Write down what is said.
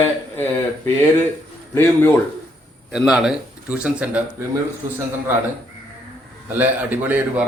പേര് പ്ലീമ്യൂൾ എന്നാണ്. Tuition centre, പ്ലീമ്യൂൾ tuition centre ആണ്. നല്ല അടിപൊളി ഒരു.